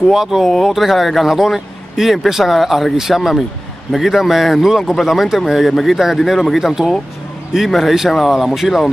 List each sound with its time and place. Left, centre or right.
0.1 s a man's voice: centre